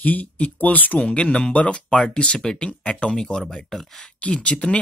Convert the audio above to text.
he equals to होंगे number of participating atomic orbital, कि जितने